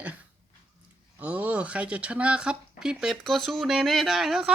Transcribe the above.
เออ ใครจะชนะครับ พี่เป็ดก็สู้เนเน่ได้นะครับ